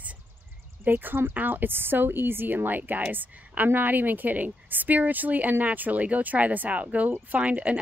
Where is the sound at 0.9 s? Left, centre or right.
Right.